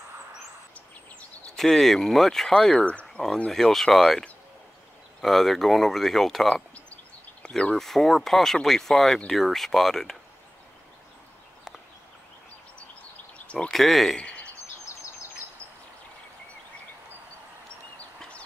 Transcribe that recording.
Okay, much higher on the hillside. They're going over the hilltop. There were 4, possibly 5 deer spotted. Okay.